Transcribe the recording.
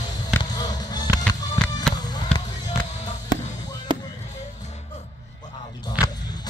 But Ali Baba.